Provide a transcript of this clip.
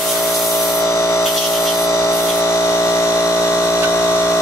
(no speech)